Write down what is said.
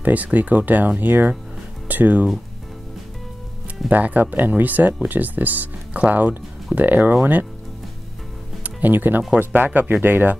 Basically go down here to backup and reset, which is this cloud with the arrow in it. And you can of course back up your data.